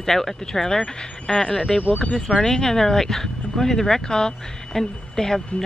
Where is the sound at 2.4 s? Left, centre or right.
Left.